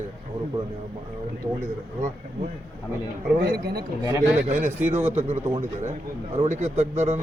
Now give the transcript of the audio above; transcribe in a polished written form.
ಅವರು ಕೂಡ ಅವರು ತೊಗೊಂಡಿದ್ದಾರೆ ಅಲ್ವಾ? ಆಮೇಲೆ ಗೈನೆ ಸ್ತ್ರೀರೋಗ ತಜ್ಞರು ತೊಗೊಂಡಿದ್ದಾರೆ. ಅರವಳಿಕೆ ತಜ್ಞರನ್ನು.